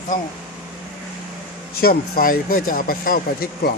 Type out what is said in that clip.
ต้อง เชื่อมไฟเพื่อจะเอาไปเข้าไปที่กล่อง